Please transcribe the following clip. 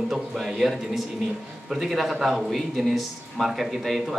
Untuk buyer jenis ini. Seperti kita ketahui, jenis market kita itu